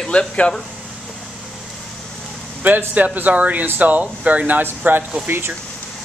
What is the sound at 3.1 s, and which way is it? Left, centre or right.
Speech, right.